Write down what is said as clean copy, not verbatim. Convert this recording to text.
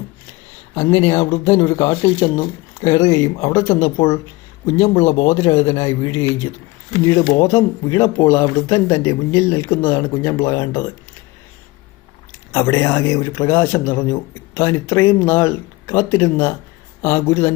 അങ്ങനെ ആ വൃദ്ധൻ ഒരു കാട്ടിൽ ചെന്നു കയറുകയും അവിടെ ചെന്നപ്പോൾ കുഞ്ഞൻപിള്ള ബോധരഹിതനായി വീഴുകയും ചെയ്തു. പിന്നീട് ബോധം വീണപ്പോൾ ആ വൃദ്ധൻ തന്റെ മുന്നിൽ നിൽക്കുന്നതാണ് കുഞ്ഞൻപിള്ള കണ്ടത്. അവിടെ ആകെ ഒരു പ്രകാശം നിറഞ്ഞു. താൻ ഇത്രയും നാൾ കാത്തിരുന്ന ആ ഗുരു.